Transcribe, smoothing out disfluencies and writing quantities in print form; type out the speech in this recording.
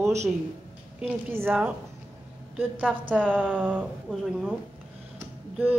J'ai eu une pizza, deux tartes aux oignons, deux.